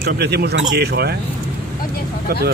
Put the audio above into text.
Koj nplej thiaj muaj zog nce saud. Koj tus.